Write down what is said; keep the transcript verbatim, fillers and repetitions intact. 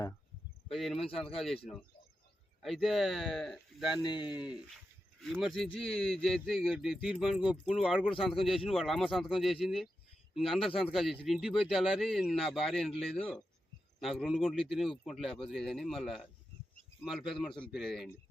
పదిహేను మంది సంతకాలు చేసినాం. అయితే దాన్ని విమర్శించి చేస్తే ఇక తీర్మానానికి ఒప్పుకుని వాడు కూడా సంతకం చేసిండు, వాళ్ళ అమ్మ సంతకం చేసింది, ఇంక అందరు సంతకాలు చేసిండు. ఇంటికి పోయి తెల్లారి నా భార్య వినలేదు, నాకు రెండు గుంటలు ఇస్తేనే ఒప్పుకుంటా లేకపోతే లేదని మళ్ళా మళ్ళీ పెద్ద మనుషులు ఫిర్యాదు అయ్యండి.